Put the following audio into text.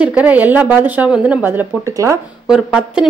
இருக்கிற எல்லா பாதுஷாவும் வந்து நம்ம அதில் போட்டுக்கலாம். ஒரு 10